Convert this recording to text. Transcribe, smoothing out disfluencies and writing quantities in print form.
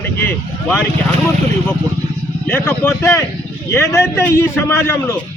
వారికి అనుమతులు ఇవ్వకూడదు. లేకపోతే ఏదైతే ఈ సమాజంలో